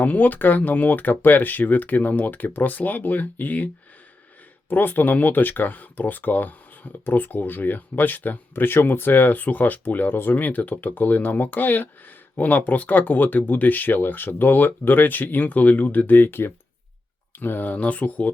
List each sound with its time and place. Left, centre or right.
0.0 s speech: left
4.7 s speech: left